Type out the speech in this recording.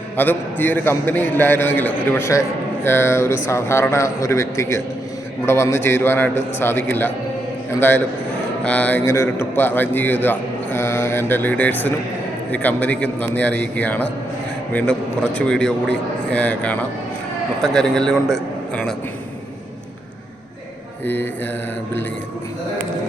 അതും ഈ ഒരു കമ്പനി ഇല്ലായിരുന്നെങ്കിൽ ഒരു പക്ഷേ ഒരു സാധാരണ ഒരു വ്യക്തിക്ക് ഇവിടെ വന്ന് ചേരുവാനായിട്ട് സാധിക്കില്ല. എന്തായാലും ഇങ്ങനെ ഒരു ട്രിപ്പ് അറേഞ്ച് ചെയ്ത എന്റെ ലീഡേഴ്സിനും ഈ കമ്പനിക്കും നന്ദി അറിയിക്കുകയാണ്. വീണ്ടും കുറച്ച് വീഡിയോ കൂടി കാണാം. മൊത്തം കരിങ്കല്ല് കൊണ്ട് ആണ് ഈ ബിൽഡിങ്.